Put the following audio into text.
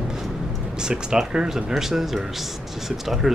Six doctors and nurses, or six doctors.